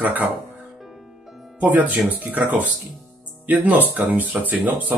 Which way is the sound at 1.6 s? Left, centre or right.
Right.